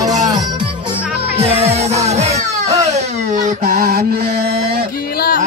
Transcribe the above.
Gila.